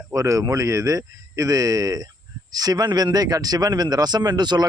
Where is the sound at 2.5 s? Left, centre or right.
Right.